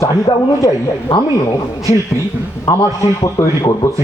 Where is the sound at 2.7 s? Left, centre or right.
Left.